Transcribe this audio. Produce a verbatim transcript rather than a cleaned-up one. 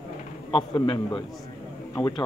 of the members. And we talk.